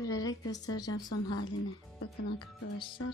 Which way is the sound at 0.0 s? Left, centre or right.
Centre.